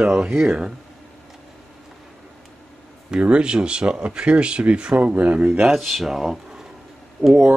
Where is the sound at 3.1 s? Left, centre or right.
Right.